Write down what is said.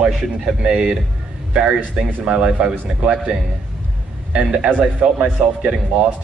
I shouldn't have made, various things in my life I was neglecting. And as I felt myself getting lost